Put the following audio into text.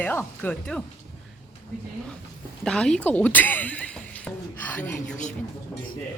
그것도. 나이가 어디? 아, 나 60이.